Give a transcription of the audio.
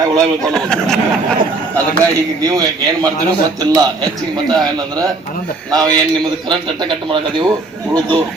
ಹುಳ ಬೀಳ್ತಾವ. ಅದಕ್ಕೆ ಈಗ ನೀವು ಏನ್ ಮಾಡ್ತೀರೋ ಗೊತ್ತಿಲ್ಲ. ಹೆಚ್ಚಿಗೆ ಮತ ಏನಂದ್ರೆ ನಾವ್ ಏನ್ ನಿಮ್ಮದು ಕರೆಂಟ್ ಅಟ್ಟ ಕಟ್ ಮಾಡಕದೀವು ಉಳಿದು.